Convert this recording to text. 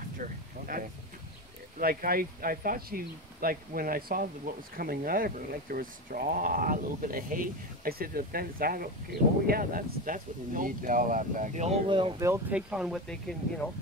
After. Okay. That's, like I thought she, like when I saw what was coming out of her, like there was straw, a little bit of hay. I said to the fence, is that okay? Oh yeah, that's what You need all that back here, they'll take on what they can, you know.